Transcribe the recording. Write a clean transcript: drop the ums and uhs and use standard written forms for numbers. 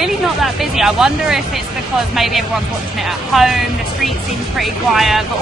Really not that busy. I wonder if it's because maybe everyone's watching it at home, the street seems pretty quiet, but